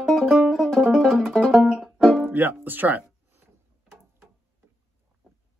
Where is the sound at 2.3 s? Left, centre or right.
Right.